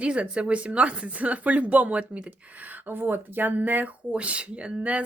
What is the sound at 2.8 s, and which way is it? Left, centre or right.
Speech, right.